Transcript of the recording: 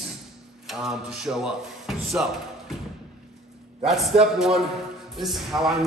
to show up. So that's step one. This is how I